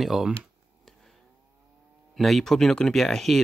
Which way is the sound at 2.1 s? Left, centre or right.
Centre.